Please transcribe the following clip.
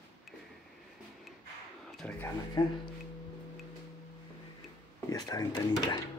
Otra cama acá. Y esta ventanita.